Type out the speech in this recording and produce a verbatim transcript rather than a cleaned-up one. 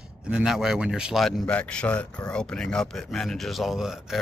And then that way when you're sliding back shut or opening up, it manages all the air.